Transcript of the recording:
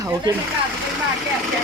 โอเค